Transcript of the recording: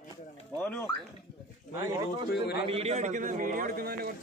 Video എടുക്കുന്നതിന്റെ.